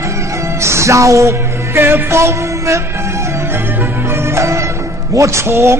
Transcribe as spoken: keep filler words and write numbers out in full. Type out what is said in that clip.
愁嘅風，我闖。